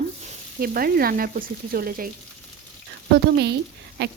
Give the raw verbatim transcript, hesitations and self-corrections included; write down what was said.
এবার রান্নার প্রসেসে চলে যাই। প্রথমেই এক।